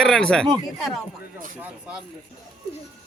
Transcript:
రండి సార్.